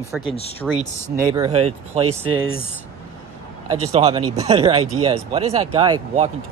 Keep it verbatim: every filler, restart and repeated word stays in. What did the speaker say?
Freaking streets, neighborhoods, places. I just don't have any better ideas. What is that guy walking